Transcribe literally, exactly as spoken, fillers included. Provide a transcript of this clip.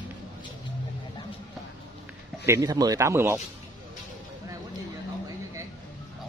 Điểm với tháp mười tám mười một.